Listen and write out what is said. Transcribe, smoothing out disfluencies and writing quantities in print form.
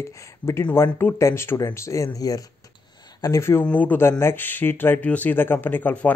Between 1 to 10 students in here. And if you move to the next sheet, right, you see the company called